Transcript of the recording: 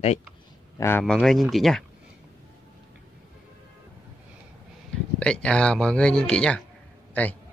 Đấy, mọi người nhìn kỹ nha. Đấy, mọi người nhìn kỹ nha. Đây.